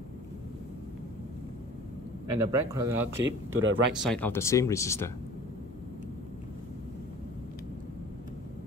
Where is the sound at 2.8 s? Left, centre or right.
Centre.